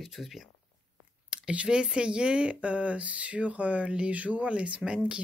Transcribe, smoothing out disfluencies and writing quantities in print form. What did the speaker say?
Tous bien. Je vais essayer sur les jours, les semaines qui